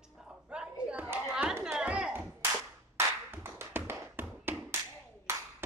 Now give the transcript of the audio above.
All right, y'all. All right now. Yes.